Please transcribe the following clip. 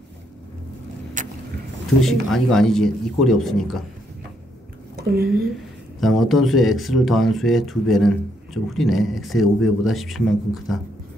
등식, 아니 이거 아니지. 이 꼴이 없으니까. 그러면은 다음 어떤 수에 x를 더한 수의 2배는 좀 흐리네. x의 5배보다 17만큼 크다.